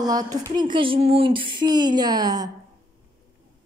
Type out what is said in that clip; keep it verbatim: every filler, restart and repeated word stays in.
Lá, tu brincas muito, filha.